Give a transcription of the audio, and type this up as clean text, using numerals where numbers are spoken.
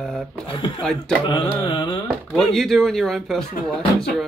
I don't want to know. What you do in your own personal life is your own.